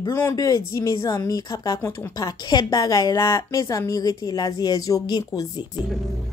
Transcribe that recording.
Blondedy mezanmi kap rakonte yon pakèt bagay la, mezanmi rete la ziyèz yo gen koze.